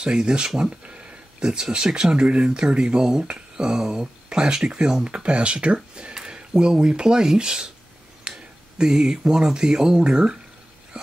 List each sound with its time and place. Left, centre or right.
0.0 s speech: right
6.1 s speech: centre